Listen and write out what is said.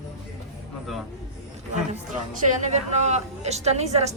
Ну да. Ладно. Странно. Все, я, наверное, штани зараз.